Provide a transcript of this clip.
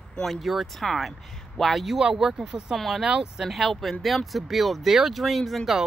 on your time. While you are working for someone else and helping them to build their dreams and goals.